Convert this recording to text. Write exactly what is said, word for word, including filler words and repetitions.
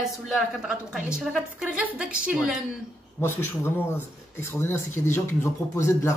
ولا راه كانت غتوقع لي شي حاجه، كتفكري غير في داكشي. Moi, ce que je trouve vraiment extraordinaire, c'est qu'il y a des gens qui nous ont proposé de l'argent.